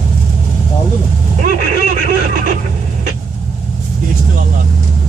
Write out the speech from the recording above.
Kaldı mı? Geçti vallahi.